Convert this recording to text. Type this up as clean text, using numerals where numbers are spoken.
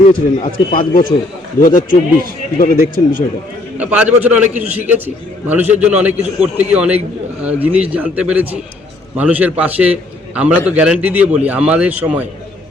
দিয়েছিলেন, আজকে 5 বছর 2024, কিভাবে দেখছেন বিষয়টা? 5 বছর অনেক কিছু শিখেছি, মানুষের জন্য অনেক কিছু করতে গিয়ে অনেক জিনিস জানতে পেরেছি। মানুষের পাশে আমরা তো গ্যারান্টি দিয়ে বলি, আমাদের সময়।